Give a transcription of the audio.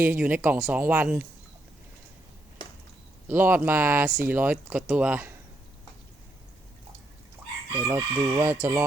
อยู่ในกล่อง2 วัน รอดมา 400 กว่าตัว เดี๋ยวเราดูว่าจะรอด